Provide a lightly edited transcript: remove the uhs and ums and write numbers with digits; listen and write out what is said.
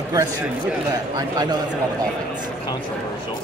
Aggressive. Look at that. I know that's a lot of offense. Controversial.